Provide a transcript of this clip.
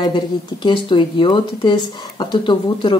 Ευεργετικές του ιδιότητες. Αυτό το βούτυρο.